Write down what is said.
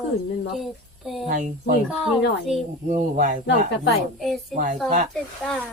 คืนแมันบ่ เจ็ดแปด ไผคอย เก้า มีหน่อย 10 โยไหว้พระ น้องจะไป 11 ไหว้พระ 12 13